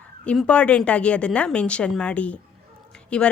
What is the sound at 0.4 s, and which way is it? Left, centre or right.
A woman's voice, left.